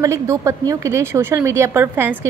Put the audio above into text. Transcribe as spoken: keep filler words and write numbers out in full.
मलिक दो पत्नियों के लिए सोशल मीडिया पर फैंस के।